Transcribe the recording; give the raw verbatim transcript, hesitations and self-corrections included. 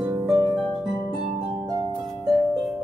(no speech)